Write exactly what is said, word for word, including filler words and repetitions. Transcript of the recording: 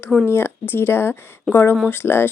ধনিয়া, জিরা, গরম মশলা।